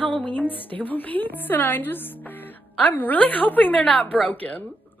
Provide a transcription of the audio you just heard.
Halloween stablemates, and I'm really hoping they're not broken.